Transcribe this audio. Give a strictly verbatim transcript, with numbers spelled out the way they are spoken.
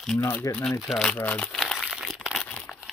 I'm not getting any Charizards.